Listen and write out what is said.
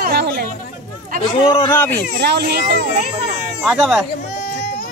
राहुल है। एक और ना अभी। राहुल नहीं तो। आजा भाई।